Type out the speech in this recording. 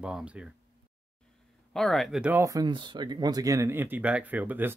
Bombs here. All right, the Dolphins, once again, an empty backfield, but this